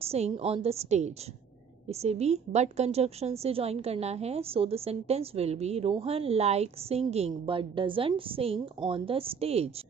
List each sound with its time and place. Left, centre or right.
0.0 s a woman's voice: right